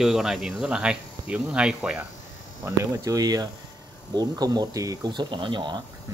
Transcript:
Chơi con này thì nó rất là hay, tiếng hay khỏe. Còn nếu mà chơi 401 thì công suất của nó nhỏ.